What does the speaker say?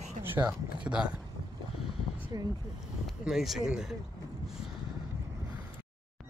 Shell, look at that. Amazing, isn't it?